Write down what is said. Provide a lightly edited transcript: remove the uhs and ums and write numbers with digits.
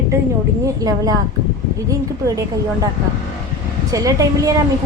ഇട്ട് ഞൊടിഞ്ഞ് ലെവലാക്കും. ഇത് എനിക്ക് പേടിയ കൈ കൊണ്ടാക്കാം. ചില ടൈമിൽ ഞാൻ അമ്മി.